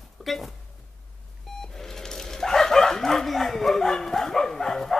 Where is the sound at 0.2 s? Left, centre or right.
Centre.